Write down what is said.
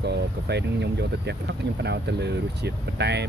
ក៏កាហ្វេហ្នឹងខ្ញុំយកទៅផ្ទះផឹកខ្ញុំផ្ដោតទៅលើរសជាតិប៉ុន្តែ។